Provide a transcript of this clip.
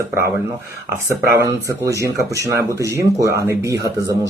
Правильно. А все правильно — це коли жінка починає бути жінкою, а не бігати за.